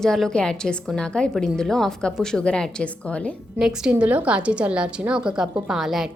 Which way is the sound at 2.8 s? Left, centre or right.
Left.